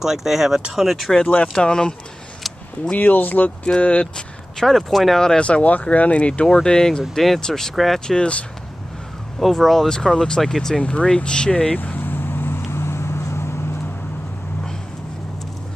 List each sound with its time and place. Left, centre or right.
0.0 s speech: centre
1.2 s speech: left
3.0 s speech: left
4.6 s speech: centre
5.2 s speech: centre
6.4 s speech: centre
7.7 s speech: centre
9.4 s speech: centre
10.8 s vehicle: left